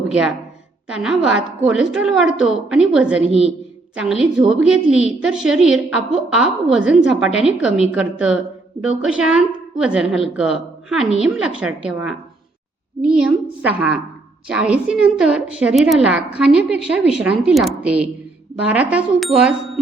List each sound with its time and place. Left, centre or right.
0.1 s a woman's voice: centre
13.0 s a woman's voice: centre